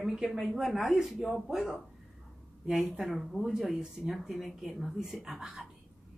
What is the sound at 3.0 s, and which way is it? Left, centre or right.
Speech, centre.